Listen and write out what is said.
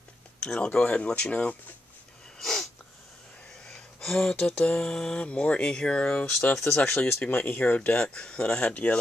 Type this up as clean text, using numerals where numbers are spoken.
And I'll go ahead and let you know. More eHero stuff. This actually used to be my eHero deck that I had together.